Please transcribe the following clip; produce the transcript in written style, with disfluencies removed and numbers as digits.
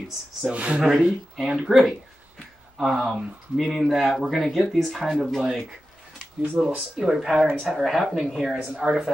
So they're gritty and gritty. Meaning that we're going to get these kind of like, these little cellular patterns that are happening here as an artifact.